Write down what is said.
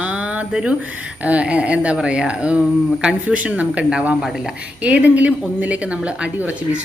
യാതൊരു എന്താ പറയുക, കൺഫ്യൂഷൻ നമുക്ക് ഉണ്ടാവാൻ പാടില്ല. ഏതെങ്കിലും ഒന്നിലേക്ക് നമ്മൾ അടിയുറച്ച്.